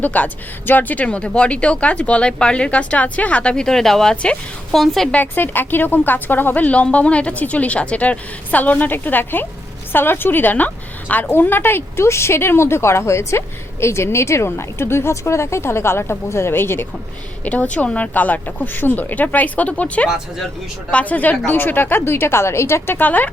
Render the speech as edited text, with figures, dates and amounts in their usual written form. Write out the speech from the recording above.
কাজ জর্জেটের মধ্যে, বডিতেও কাজ, গলায় পার্লের কাজটা আছে, হাতা ভিতরে দেওয়া আছে, front side back side একই রকম কাজ করা হবে। লম্বা মনে হয় এটা 46 আছে। এটার সালোয়ারটা একটু দেখাই, সালোয়ার চুড়িদার না, আর ওড়নাটা একটু শেডের মধ্যে করা হয়েছে। এই যে নেটের ওড়না, একটু দুই ভাঁজ করে দেখাই তাহলে কালারটা বোঝা যাবে। এই যে দেখুন, এটা হচ্ছে ওড়নার কালারটা খুব সুন্দর। এটার প্রাইস কত পড়ছে? 5200 টাকা। 5200 টাকা, দুইটা কালার, এইটা একটা কালার।